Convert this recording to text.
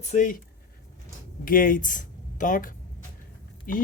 Цей Gates, так.